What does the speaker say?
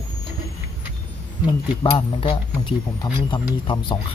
มันติดบ้านมันก็บางทีผมทำนู่นทำนี่ทำสอง